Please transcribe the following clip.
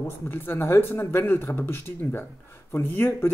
Mittels einer hölzernen Wendeltreppe bestiegen werden. Von hier wird